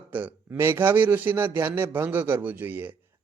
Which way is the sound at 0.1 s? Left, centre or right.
Right.